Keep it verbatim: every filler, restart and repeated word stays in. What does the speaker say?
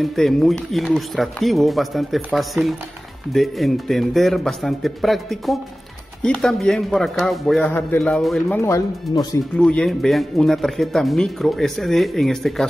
Muy ilustrativo, bastante fácil de entender, bastante práctico. Y también por acá voy a dejar de lado el manual. Nos incluye, vean, una tarjeta micro S D, en este caso.